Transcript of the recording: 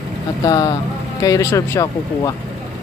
At kay reserve siya kukuha.